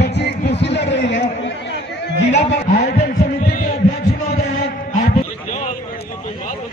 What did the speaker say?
कुश्ती लड़ रही है। जिला आयोजन समिति के अध्यक्ष महोदय हैं आप।